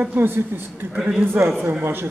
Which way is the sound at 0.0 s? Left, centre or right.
Right.